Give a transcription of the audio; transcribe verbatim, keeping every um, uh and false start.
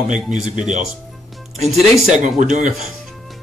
Make music videos. In today's segment, we're doing a...